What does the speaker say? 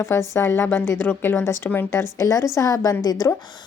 ಎಲ್ಲ ಬಂದಿದ್ದರು, ಕೆಲವೊಂದಷ್ಟು ಮೆಂಟರ್ಸ್ ಎಲ್ಲರೂ ಸಹ ಬಂದಿದ್ದರು.